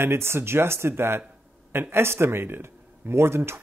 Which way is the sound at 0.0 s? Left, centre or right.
Right.